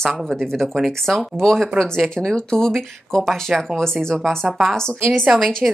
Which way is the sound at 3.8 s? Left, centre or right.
Centre.